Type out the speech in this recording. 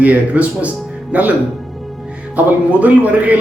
Christmas நல்லது. அவள் முதல் வருகையில்.